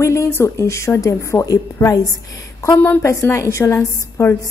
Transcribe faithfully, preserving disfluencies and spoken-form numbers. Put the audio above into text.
Willing to insure them for a price. Common personal insurance policies.